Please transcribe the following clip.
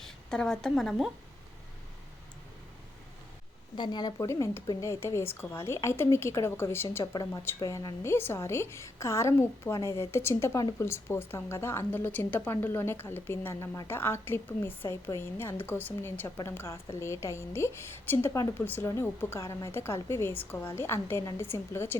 తర్వాత మనము ధనియాల పొడి, మెంతిపిండి అయితే వేసుకోవాలి. అయితే మీకు ఇక్కడ ఒక విషయం చెప్పడం మర్చిపోయానండి, సారీ. కారం ఉప్పు అనేది అయితే చింతపండు పులుసు పోస్తాం కదా, అందులో చింతపండులోనే కలిపింది అన్నమాట. ఆ క్లిప్ మిస్ అయిపోయింది, అందుకోసం నేను చెప్పడం కాస్త లేట్ అయింది. చింతపండు పులుసులోనే ఉప్పు కారం అయితే కలిపి వేసుకోవాలి, అంతేనండి. సింపుల్గా.